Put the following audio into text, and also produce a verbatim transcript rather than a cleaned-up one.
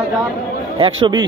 একশো বিশ।